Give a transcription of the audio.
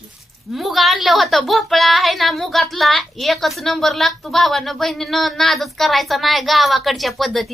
मुग आणलं होतं, भोपळा आहे ना मुगातला एकच नंबर लागतो भावानं बहिणीनं, नादच करायचा नाही गावाकडच्या पद्धती.